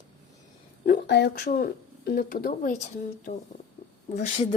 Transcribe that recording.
Ну, а якщо не подобається, ну, то ваші.